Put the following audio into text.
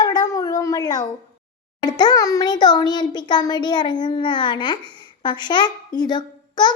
അവിടെ മുഴുവൻ വെള്ളമാവും. അടുത്ത അമ്മണി തോണി ഏൽപ്പിക്കാൻ വേണ്ടി ഇറങ്ങുന്നതാണ്. പക്ഷേ ഇതൊക്കെ